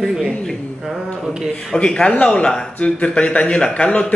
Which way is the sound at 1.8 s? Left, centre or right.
Left.